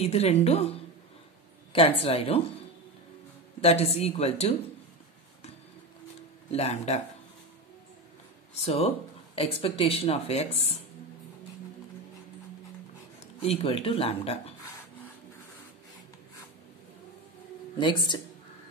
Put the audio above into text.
இது ரெண்டும் cancel ஆயிடும். That is equal to lambda. So expectation of x equal to lambda. Next.